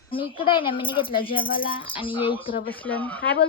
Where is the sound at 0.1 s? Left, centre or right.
Centre.